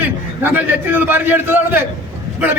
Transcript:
ഞങ്ങൾ നെറ്റിൽ നിന്ന് പരിചയമെടുത്തതാണത്. ഇവിടെ.